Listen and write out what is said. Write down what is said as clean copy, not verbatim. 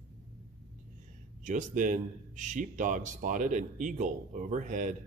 Just then, Sheepdog spotted an eagle overhead.